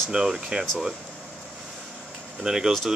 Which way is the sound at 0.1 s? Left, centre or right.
Centre.